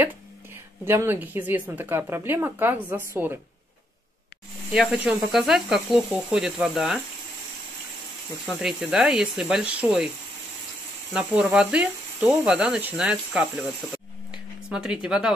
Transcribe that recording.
Для многих известна такая проблема, как засоры. Я хочу вам показать, как плохо уходит вода. Вот смотрите, да, если большой напор воды, то вода начинает скапливаться. Смотрите, вода.